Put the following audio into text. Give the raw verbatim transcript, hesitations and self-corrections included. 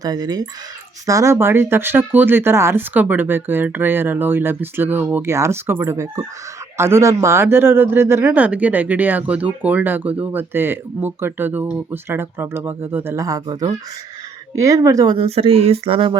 ಇದ್ದೀನಿ. ಸ್ನಾನ ಮಾಡಿದ ತಕ್ಷಣ ಕೂದಲು ಈ ಥರ ಆರಿಸ್ಕೊಂಬಿಡ್ಬೇಕು, ಏರ್ ಡ್ರೈಯರಲ್ಲೋ ಇಲ್ಲ ಬಿಸಿಲಿಗೋ ಹೋಗಿ ಆರಿಸ್ಕೊಂಬಿಡ್ಬೇಕು. ಅದು ನಾನು ಮಾಡದೇ ಇರೋದ್ರಿಂದಲೇ ನನಗೆ ನೆಗಡಿ ಆಗೋದು, ಕೋಲ್ಡ್ ಆಗೋದು, ಮತ್ತು ಮೂಗು ಕಟ್ಟೋದು, ಉಸಿರಾಡೋಕೆ ಪ್ರಾಬ್ಲಮ್ ಆಗೋದು, ಅದೆಲ್ಲ ಆಗೋದು. ಏನು ಮಾಡ್ದೆ, ಒಂದೊಂದು ಸರಿ ಸ್ನಾನ.